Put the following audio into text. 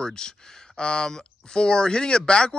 For hitting it backwards,